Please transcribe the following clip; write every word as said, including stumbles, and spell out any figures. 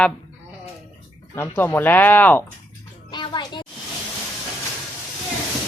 บ น้ำท่วมหมดแล้ว แมวบ่อยได้